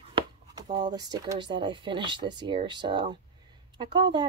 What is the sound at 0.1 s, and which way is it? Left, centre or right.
Speech, centre.